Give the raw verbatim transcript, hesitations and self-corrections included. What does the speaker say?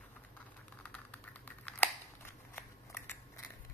(no speech)